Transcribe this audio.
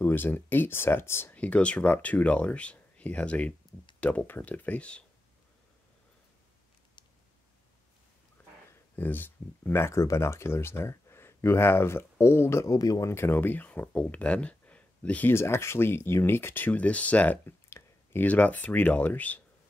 Who is in 8 sets. He goes for about $2. He has a double printed face. His macro binoculars there. You have old Obi-Wan Kenobi, or Old Ben. He is actually unique to this set. He is about $3.